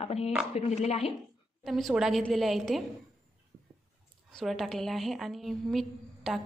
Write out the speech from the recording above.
आपण हे फेटून घेतलेले आहे. तर मी सोडा घेतलेला आहे, इथे सोडा टाकलेला आहे आणि मीठ.